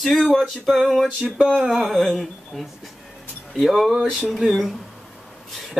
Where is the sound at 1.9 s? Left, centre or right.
Centre.